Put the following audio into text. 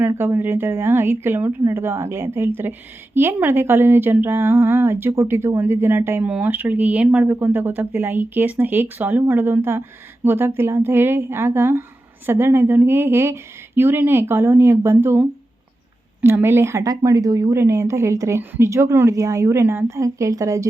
ನಡ್ಕೊಬಂದ್ರಿ ಅಂತ ಹೇಳಿದೆ. ಹಾಂ, 5 ಕಿಲೋಮೀಟ್ರ್ ನಡೆದು ಆಗಲೇ ಅಂತ ಹೇಳ್ತಾರೆ. ಏನು ಮಾಡಿದೆ ಕಾಲೋನಿ ಜನರ? ಹಾಂ, ಅಜ್ಜಿ ಕೊಟ್ಟಿದ್ದು ಒಂದೇ ದಿನ ಟೈಮು, ಅಷ್ಟರೊಳಗೆ ಏನು ಮಾಡಬೇಕು ಅಂತ ಗೊತ್ತಾಗ್ತಿಲ್ಲ, ಈ ಕೇಸ್ನ ಹೇಗೆ ಸಾಲ್ವ್ ಮಾಡೋದು ಅಂತ ಗೊತ್ತಾಗ್ತಿಲ್ಲ ಅಂತ ಹೇಳಿ ಆಗ ಸದಣ್ಣ ಇದ್ದವನಿಗೆ, ಹೇ ಇವರೇನೆ ಕಾಲೋನಿಯಾಗ ಬಂದು ಆಮೇಲೆ ಅಟ್ಯಾಕ್ ಮಾಡಿದ್ದು ಇವರೇನೆ ಅಂತ ಹೇಳ್ತಾರೆ. ನಿಜವಾಗ್ಲೂ ನೋಡಿದ್ಯಾ ಇವರೇನಾ ಅಂತ ಕೇಳ್ತಾರೆ ಅಜ್ಜಿ.